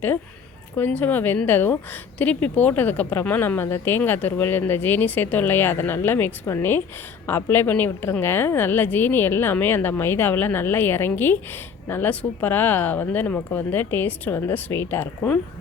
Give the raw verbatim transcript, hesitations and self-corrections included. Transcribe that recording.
கொஞ்சமாக வெந்ததும் திருப்பி போட்டதுக்கப்புறமா நம்ம அந்த தேங்காய் துருவல், இந்த ஜீனி சேர்த்தோம் இல்லையா, அதை நல்லா மிக்ஸ் பண்ணி அப்ளை பண்ணி விட்டுருங்க. நல்லா ஜீனி எல்லாமே அந்த மைதாவில் நல்லா இறங்கி நல்லா சூப்பராக வந்து நமக்கு வந்து டேஸ்ட்டு வந்து ஸ்வீட்டாக இருக்கும்.